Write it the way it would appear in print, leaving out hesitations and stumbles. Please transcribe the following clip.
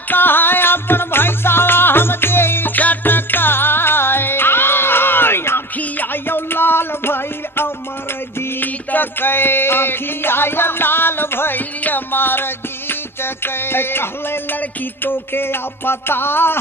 कहा अपन भैंसावा हम दे छटकाए। आँखी आयो लाल भइल अमर जीत के। आँखी आय लाल भइल अमर जीत के। कहले लड़की तो के आ पता।